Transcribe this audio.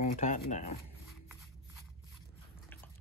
Gonna tighten down.